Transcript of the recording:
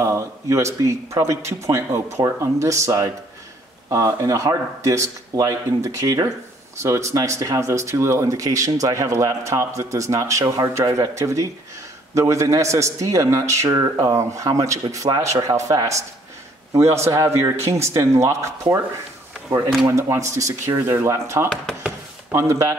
USB probably 2.0 port on this side, and a hard disk light indicator. So it's nice to have those two little indications. I have a laptop that does not show hard drive activity, though with an SSD, I'm not sure how much it would flash or how fast. And we also have your Kingston lock port for anyone that wants to secure their laptop. On the back